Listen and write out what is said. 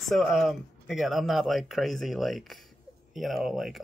So again, I'm not like crazy, like, you know, like